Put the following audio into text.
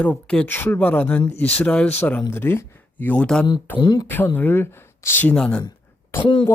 새롭게 출발하는 이스라엘 사람들이 요단 동편을 지나는 통과.